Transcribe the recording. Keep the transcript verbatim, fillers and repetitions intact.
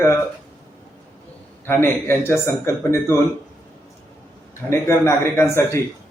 ठाणे यांच्या संकल्पनेतून ठाणेकर नागरिकांसाठी.